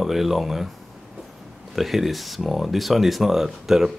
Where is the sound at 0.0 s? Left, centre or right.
Centre.